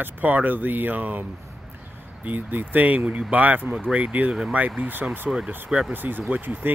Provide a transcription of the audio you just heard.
That's part of the thing when you buy from a gray dealer. There might be some sort of discrepancies of what you think.